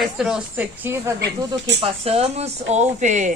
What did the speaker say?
Retrospectiva de tudo o que passamos, houve.